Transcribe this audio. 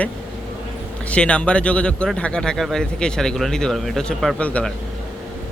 সেই নাম্বারে যোগাযোগ করে ঢাকার বাইরে থেকে এই শাড়িগুলো নিতে পারবেন। এটা হচ্ছে পার্পল কালার।